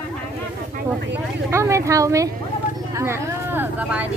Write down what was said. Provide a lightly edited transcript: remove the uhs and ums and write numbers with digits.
โอ้เอ้าแม่เฒ่าแม่ น่ะ สบายด